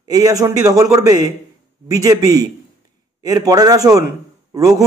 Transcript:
এই আসনটি দখল করবে বিজেপি। এর পরের আসন রঘু।